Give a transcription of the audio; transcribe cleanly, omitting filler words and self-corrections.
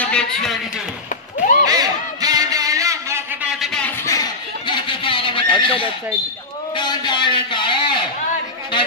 Number 22. Eh, dahan-dahan lang, mga kamadaba ka. Madaba ka ba? Outside, outside. Dahan-dahan lang tayo.